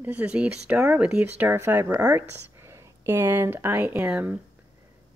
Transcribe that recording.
This is Eve Starr with Eve Starr Fiber Arts, and I am